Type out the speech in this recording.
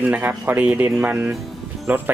นะครับ พอดีดินมัน ลดไป